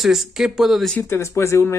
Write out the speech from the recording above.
Entonces, ¿qué puedo decirte después de un mes?